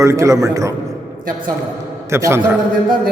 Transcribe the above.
7 kilometre. ತೆಪ್ಪಸಂದ್ರ. ತೆಪ್ಸಂದ್ರ. ತೆಪ್ಸಂದ್ರದಿಂದ.